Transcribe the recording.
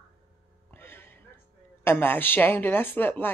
Am I ashamed that I slept like